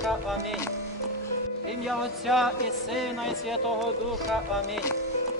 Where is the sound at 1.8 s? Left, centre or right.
Centre.